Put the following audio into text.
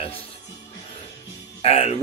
And